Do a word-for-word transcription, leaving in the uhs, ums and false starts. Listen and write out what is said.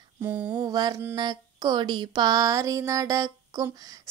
മൂവർണ്ണക്കൊടി പാറി നടക്കും.